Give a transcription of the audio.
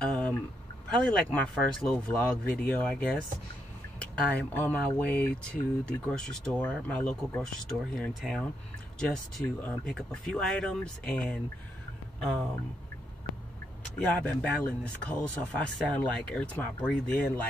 Probably like my first little vlog video, I guess. I'm on my way to the grocery store, my local grocery store here in town, just to pick up a few items. And yeah, I've been battling this cold, so if I sound like every time I breathe in,